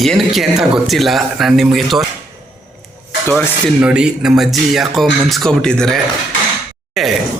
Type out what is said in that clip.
ಏನಕ್ಕೆ ಅಂತ ಗೊತ್ತಿಲ್ಲ. ನಾನು ನಿಮಗೆ ತೋರಿಸ್ತೀನಿ ನೋಡಿ. ನಮ್ಮ ಅಜ್ಜಿ ಯಾಕೋ ಮುನ್ಸ್ಕೊಬಿಟ್ಟಿದ್ದಾರೆ.